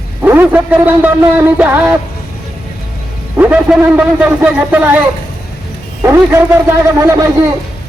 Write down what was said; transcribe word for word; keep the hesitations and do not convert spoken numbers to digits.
म्हणून शेतकरी बांधवांनो, आम्ही जे हा निदर्शन आंदोलनाचा विषय घेतलेला आहे, तुम्ही खरं तर जागा झालं पाहिजे.